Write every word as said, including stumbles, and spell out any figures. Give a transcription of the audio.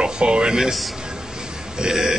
Los jóvenes. Eh,